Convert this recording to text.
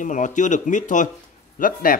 Nhưng mà nó chưa được mít thôi. Rất đẹp.